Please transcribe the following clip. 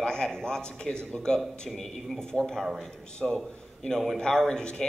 I had lots of kids that look up to me even before Power Rangers. So, you know, when Power Rangers came,